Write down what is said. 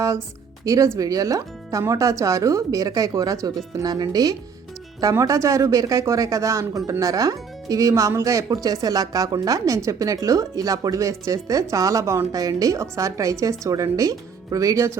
ఈరోజు వీడియోలో టమోటా చారు బీరకాయ కూర చూపిస్తున్నానండి. టమోటా చారు బీరకాయ కూరే కదా అనుకుంటున్నారా? ఇవి మామూలుగా ఎప్పుడు చేసేలా కాకుండా నేను చెప్పినట్లు ఇలా పొడి వేసి చేస్తే చాలా బాగుంటాయండి. ఒకసారి ట్రై చేసి చూడండి. ఇప్పుడు వీడియో.